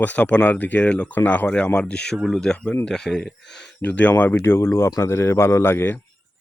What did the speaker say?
উপস্থাপনার দিকে লক্ষ্য না করে আমার দৃশ্যগুলো দেখবেন, দেখে যদি আমার ভিডিওগুলো আপনাদের ভালো লাগে।